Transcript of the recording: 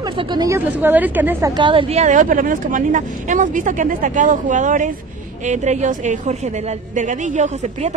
Conversar con ellos, los jugadores que han destacado el día de hoy, por lo menos como Andina, hemos visto que han destacado jugadores, entre ellos Jorge Delgadillo, José Prieto.